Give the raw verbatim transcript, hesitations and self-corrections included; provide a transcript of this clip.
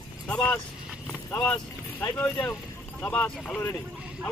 શાબાશ, શાબાશ. સાઈડમાં આવી જાઓ. શાબાશ. હાલો, રેડી.